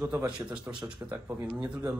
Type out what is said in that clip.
Przygotować się też troszeczkę, tak powiem, nie tylko.